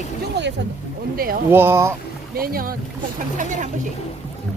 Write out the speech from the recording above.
중국에서 온대요. 와. 매년 3, 3년에 한 번씩.